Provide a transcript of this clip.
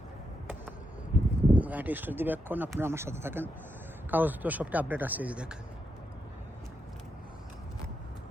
গাড়িটা স্টার্ট দিবে এখন, আপনারা আমার সাথে থাকেন। কাগজপত্র সবটা আপডেট আছে, এই যে দেখেন।